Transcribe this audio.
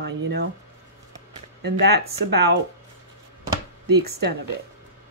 you know? And that's about the extent of it.